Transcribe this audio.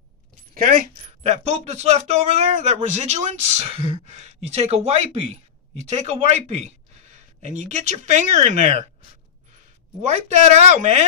Okay? That poop that's left over there, that residuence, you take a wipey. You take a wipey and you get your finger in there. Wipe that out, man.